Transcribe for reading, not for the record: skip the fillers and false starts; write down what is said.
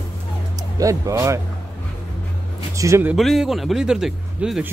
Good boy. शीशे में देख, बोलिए कौन है, बोलिए इधर देख, जल्दी देख।